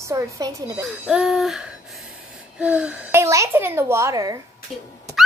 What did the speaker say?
Started fainting a bit. They landed in the water.